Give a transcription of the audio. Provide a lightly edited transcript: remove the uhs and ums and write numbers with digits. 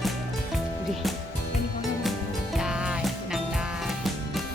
ดูดิ ได้นั่งได้